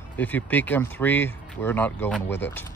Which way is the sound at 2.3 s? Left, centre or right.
Left.